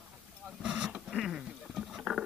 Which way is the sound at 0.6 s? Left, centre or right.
Right.